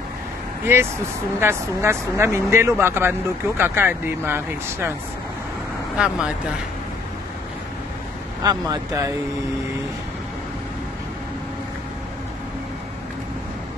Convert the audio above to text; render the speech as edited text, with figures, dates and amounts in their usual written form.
Yesu sunga sunga sunga mindelo baka bandoki okaka adémarre chance. Amata. Amata e.